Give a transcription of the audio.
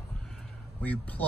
We plug.